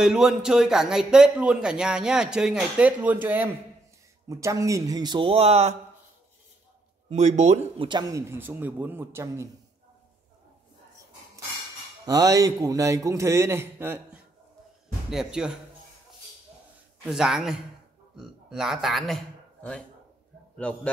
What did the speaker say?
Luôn chơi cả ngày Tết luôn cả nhà nhá, chơi ngày Tết luôn cho em. 100.000 hình số 14, 100.000 hình số 14, 100.000. Đấy, củ này cũng thế này, đấy. Đẹp chưa? Nó dáng này, lá tán này, đấy. Lộc đây.